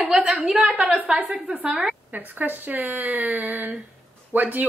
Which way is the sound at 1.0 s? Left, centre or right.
Right.